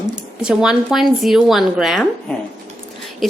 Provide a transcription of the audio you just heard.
আচ্ছা, 1.01 গ্রাম। হ্যাঁ।